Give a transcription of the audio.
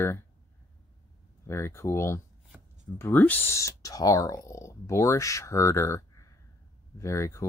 Very cool. Bruse Tarl, Boorish Herder. Very cool.